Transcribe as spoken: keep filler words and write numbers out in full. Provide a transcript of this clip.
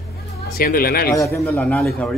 Haciendo el análisis. Haciendo el análisis ahorita.